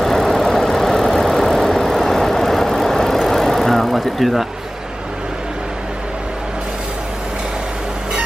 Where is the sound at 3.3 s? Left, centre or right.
Centre.